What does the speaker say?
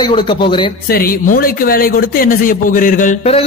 கொடுக்க போகிறேன். சரி, மூளைக்கு வேலை கொடுத்து என்ன செய்ய போகிறீர்கள்? பிறகு.